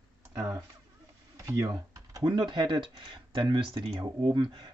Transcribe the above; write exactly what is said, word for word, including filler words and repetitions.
äh, vierhundert hättet, dann müsstet ihr hier oben